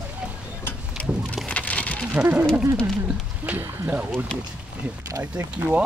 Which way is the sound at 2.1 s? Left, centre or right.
Centre.